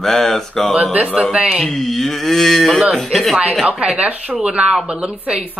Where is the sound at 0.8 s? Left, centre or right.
Right.